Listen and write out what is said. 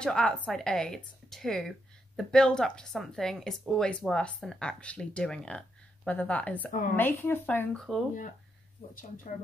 Your outside aids. 2, the build up to something is always worse than actually doing it. Whether that is making a phone call. Yeah, which I'm terrible.